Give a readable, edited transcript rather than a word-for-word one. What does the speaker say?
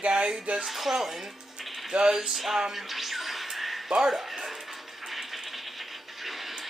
Guy who does Krillin does Bardock.